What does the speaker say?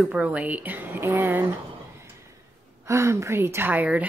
Super late and I'm pretty tired.